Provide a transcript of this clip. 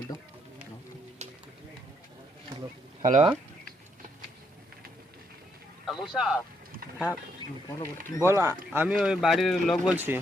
Hello, হ্যাঁ বলো, আমি ওই বাড়ির লোক বলছি।